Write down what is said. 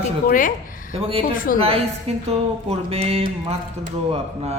করে। এবং এটার প্রাইস কিন্তু পড়বে মাত্র আপনার।